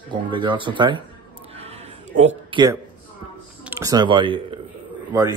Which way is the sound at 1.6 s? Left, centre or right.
Right.